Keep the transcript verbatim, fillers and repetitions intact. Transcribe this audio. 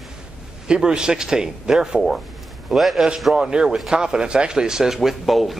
Hebrews sixteen, therefore, let us draw near with confidence. Actually, it says with boldness.